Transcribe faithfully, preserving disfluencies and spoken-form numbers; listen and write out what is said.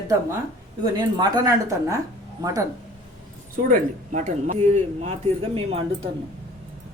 పెద్దమ్మ, ఇగో నేను mutton వండుతున్నా. Mutton చూడండి, మటన్ మా తీరుగా మేము వండుతున్నాం.